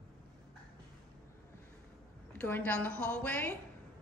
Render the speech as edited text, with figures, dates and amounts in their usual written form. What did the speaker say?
Going down the hallway.